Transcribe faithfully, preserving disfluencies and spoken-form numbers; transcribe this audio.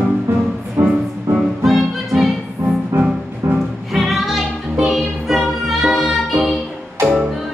Six languages. And I like the theme from Rocky.